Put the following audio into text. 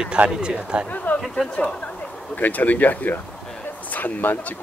다리 찍어, 다리. 괜찮죠? 괜찮은 게 아니라 산만 찍고.